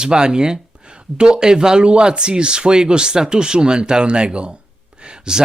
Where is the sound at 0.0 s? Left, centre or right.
Right.